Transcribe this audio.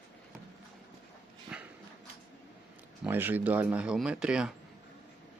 Майже ідеальна геометрія.